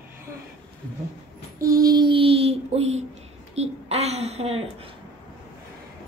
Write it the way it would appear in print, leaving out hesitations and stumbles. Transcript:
E, I, A.